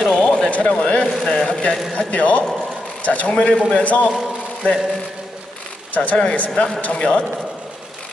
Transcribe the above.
네, 촬영을 네, 함께 할게요. 자, 정면을 보면서 네, 자, 촬영하겠습니다. 정면.